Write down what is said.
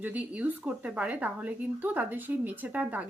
যদি ইউজ করতে পারে তাহলে কিন্তু তাদের সেই মেছেতার দাগের।